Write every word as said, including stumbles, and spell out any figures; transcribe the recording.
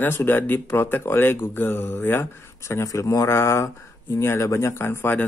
Sudah diprotek oleh Google ya. Misalnya Filmora, ini ada banyak Canva dan